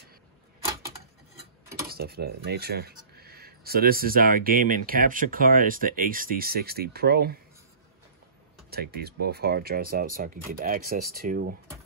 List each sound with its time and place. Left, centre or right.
1.9 s speech: right
8.6 s speech: right